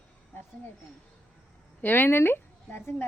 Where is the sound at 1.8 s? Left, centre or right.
Left.